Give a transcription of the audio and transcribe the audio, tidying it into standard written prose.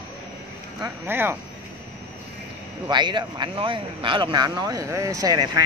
Đó, thấy không? Như vậy đó mà anh nói nở lòng nào anh nói cái xe này thay.